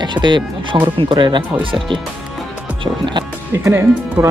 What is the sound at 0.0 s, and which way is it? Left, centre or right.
Speech, right.